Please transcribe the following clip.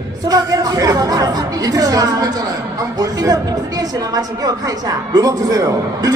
说到 Get Pita 的当然是立 이특 씨 刻啊。 연습했잖아요. 한번 立 보여주세요. 刻，你不是练习了吗？请给我看一下。 음악 주세요.